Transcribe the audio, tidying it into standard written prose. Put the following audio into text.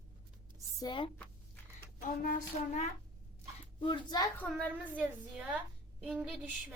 S. Ondan sonra burada konularımız yazıyor. Ünlü düşman.